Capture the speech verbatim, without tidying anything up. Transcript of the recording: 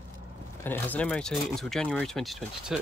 And it has an M O T until January twenty twenty-two.